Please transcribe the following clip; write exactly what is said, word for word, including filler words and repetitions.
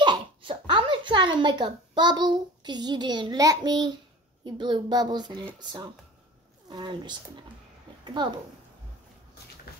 Okay, so I'm gonna try to make a bubble because you didn't let me. You blew bubbles in it, so I'm just gonna make a bubble.